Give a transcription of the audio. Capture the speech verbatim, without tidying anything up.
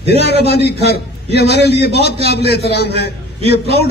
Hina Rabbani Khar, ये हमारे लिए बहुत काबिल एहतराम है। We are proud.